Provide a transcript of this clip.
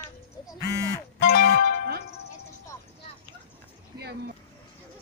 А? Это что? Я.